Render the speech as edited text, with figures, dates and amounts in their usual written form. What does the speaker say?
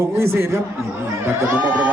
งวิเศษครับ ท่านจะมามอบรางวัล